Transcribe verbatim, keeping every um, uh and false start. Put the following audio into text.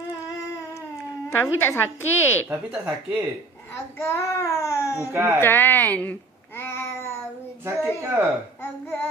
Tapi tak sakit. Tapi tak sakit. Bukan. Bukan. Sakit ke?